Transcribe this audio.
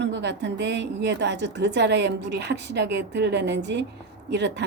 것 같은데 얘도 아주 더 자라야 물이 확실하게 들려는지 이렇다.